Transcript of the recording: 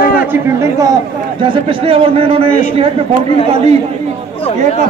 अच्छी फील्डिंग का, जैसे पिछले ओवर में इन्होंने स्टेट पे बाउंड्री निकाली। एक।